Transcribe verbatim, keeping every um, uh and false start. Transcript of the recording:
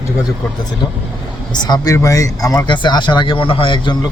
যোগাযোগ করতেছিল। সাব্বির ভাই আমার কাছে আসার আগে মনে হয় একজন লোক।